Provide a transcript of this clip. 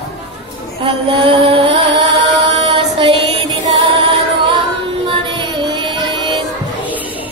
Ala Sayyidina Muhammadin.